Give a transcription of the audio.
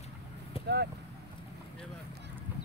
Shot.